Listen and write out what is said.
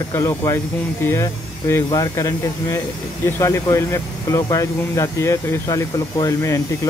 Clockwise घूमती है तो एक बार करंट इसमें इस वाली कॉइल में क्लॉकवाइज घूम जाती है तो इस वाली कॉइल में एंटी।